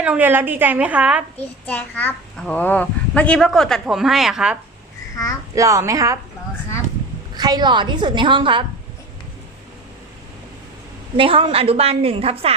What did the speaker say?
โรงเรียนแล้วดีใจไหมครับ ดีใจครับ โอ้โหเมื่อกี้พ่อโกดตัดผมให้อ่ะครับ ครับ หล่อไหมครับ หมอครับ ใครหล่อที่สุดในห้องครับ ในห้องอนุบาล1/3